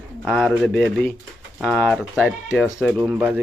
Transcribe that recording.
আর যে বেবি, আর চারটে হচ্ছে রুম বাজি।